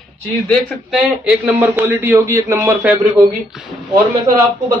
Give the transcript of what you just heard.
चीज देख सकते हैं, एक नंबर क्वालिटी होगी, एक नंबर फैब्रिक होगी। और मैं सर आपको